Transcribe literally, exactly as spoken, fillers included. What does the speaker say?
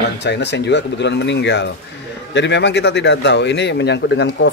Orang Chinese yang juga kebetulan meninggal. Jadi memang kita tidak tahu ini menyangkut dengan COVID.